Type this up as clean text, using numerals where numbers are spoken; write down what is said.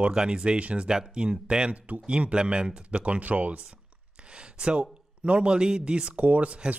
Organizations that intend to implement the controls. So normally this course has